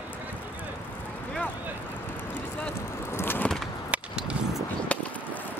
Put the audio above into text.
Yeah.